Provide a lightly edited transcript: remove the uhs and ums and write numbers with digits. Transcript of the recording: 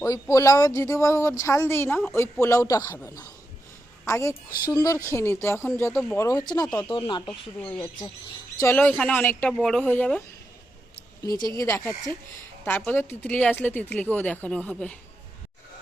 ওই পোলাও যদি বা ঝাল দিই না, ওই পোলাওটা খাবে না। আগে সুন্দর খেয়ে নিত, এখন যত বড় হচ্ছে না তত নাটক শুরু হয়ে যাচ্ছে। চলো এখানে অনেকটা বড় হয়ে যাবে, নিচে গিয়ে দেখাচ্ছি। তারপরে তিতলি আসলে তিতলিকেও দেখানো হবে।